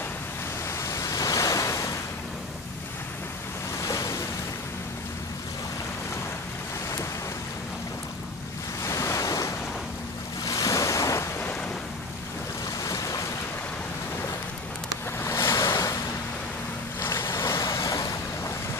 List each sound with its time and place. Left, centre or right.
0.8 s waves: left
3.8 s waves: left
8.8 s waves: left
12.8 s boat: left
15.2 s waves: left
15.6 s waves: left
17.0 s waves: left